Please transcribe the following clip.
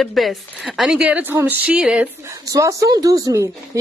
لباس. اني دايرتهم الشيرات 72 mille.